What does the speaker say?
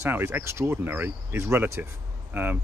Out is extraordinary is relative.